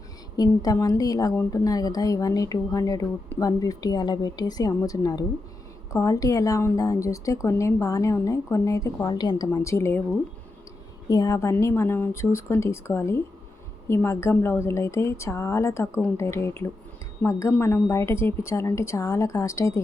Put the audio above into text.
ఇంతమంది ఇలా కొంటున్నారు కదా, ఇవన్నీ 200, 150 అలా పెట్టేసి అమ్ముతున్నారు. క్వాలిటీ ఎలా ఉందా అని చూస్తే కొన్ని ఏం బాగానే ఉన్నాయి, కొన్ని అయితే క్వాలిటీ అంత మంచిగా లేవు. ఇక అవన్నీ మనం చూసుకొని తీసుకోవాలి. ఈ మగ్గం బ్లౌజులు అయితే చాలా తక్కువ ఉంటాయి రేట్లు. మగ్గం మనం బయట చేయించాలంటే చాలా కాస్ట్ అయితే.